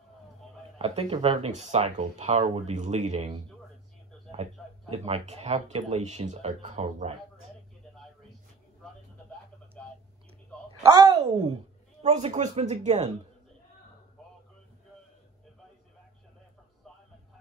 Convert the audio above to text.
I think if everything's cycled, power would be leading. If my calculations are correct. Oh! Rosenqvist spins again.